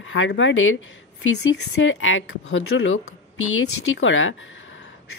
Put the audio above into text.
হার্ভার্ডের ফিজিক্সের এক ভদ্রলোক, পিএইচডি করা।